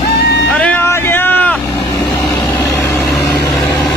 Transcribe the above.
अरे आ गया।